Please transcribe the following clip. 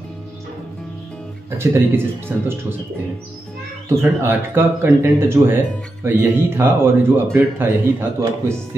अच्छे तरीके से संतुष्ट हो सकते हैं। तो फ्रेंड आज का कंटेंट जो है यही था और जो अपडेट था यही था। तो आपको इससे